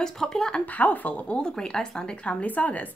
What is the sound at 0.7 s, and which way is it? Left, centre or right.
Speech, left.